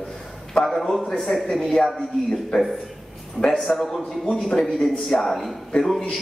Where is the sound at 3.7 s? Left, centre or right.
Centre.